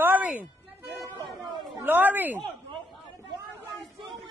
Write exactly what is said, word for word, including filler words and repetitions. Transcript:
Lori. Lori.